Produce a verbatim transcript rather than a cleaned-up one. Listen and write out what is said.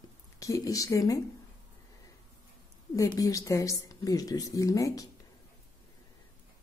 Ki işlemi ve bir ters bir düz ilmek.